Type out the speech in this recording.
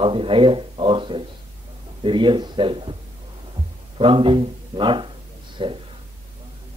Of the higher ourselves, the real self, from the not self.